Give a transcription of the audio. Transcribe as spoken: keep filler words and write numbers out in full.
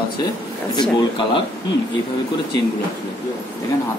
আছে, এটা gold colour. হুম, এইভাবে করে চেনগুলো আসবে। দেখেন।